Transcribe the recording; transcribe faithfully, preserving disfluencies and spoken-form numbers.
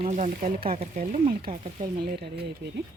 దొండకాయలు, కాకరకాయలు, మళ్ళీ కాకరకాయలు మళ్ళీ రెడీ అయిపోయినాయి.